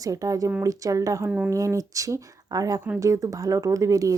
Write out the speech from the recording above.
সেটা যে মুড়ির চালটা এখন নুনিয়ে নিচ্ছি। আর এখন যেহেতু ভালো রোদ বেরিয়ে।